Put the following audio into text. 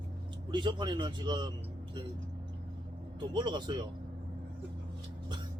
우리 전판에는 지금 돈 벌러 갔어요.